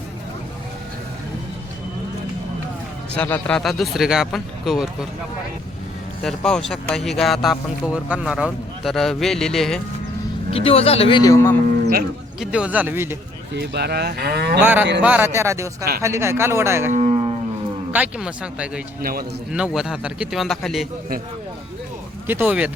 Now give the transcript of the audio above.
चला तर आता दुसरी गाय आपण कवर करू. तर पाहू शकता, ही गाय आता आपण कवर करणार आहोत. तर वेलेली आहे. किती दिवस झाले वेली हो मामा? किती दिवस झाले वेले? ते 12. 12-13 दिवस का? खाली काय कालवड आहे काय? काय किंमत सांगताय गायची? 90,000. 90,000. किती वंदा खाली आहे? किती वेत?